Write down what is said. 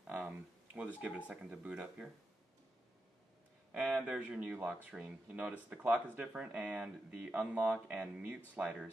We'll just give it a second to boot up here. And there's your new lock screen. You notice the clock is different and the unlock and mute sliders.